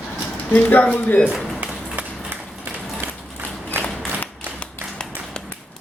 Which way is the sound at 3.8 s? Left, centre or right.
Right.